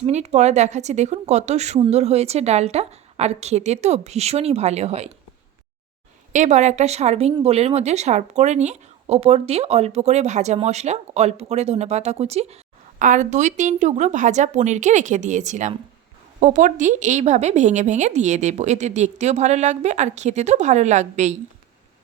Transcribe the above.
Minute পরে দেখাচ্ছি, দেখুন কত সুন্দর হয়েছে ডালটা, আর খেতে তো ভীষণই ভালো হয়। এবার একটা সার্ভিং বোলের মধ্যে সার্ভ করে নিয়ে ওপর দিয়ে অল্প করে ভাজা মশলা, অল্প করে ধনেপাতা কুচি আর 2-3 টুকরো ভাজা পনিরকে রেখে দিয়েছিলাম। ওপর দিয়ে এইভাবে ভেঙে ভেঙে দিয়ে দেবো, এতে দেখতেও ভালো লাগবে আর খেতে তো ভালো লাগবেই।